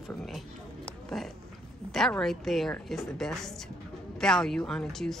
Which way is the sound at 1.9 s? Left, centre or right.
Centre.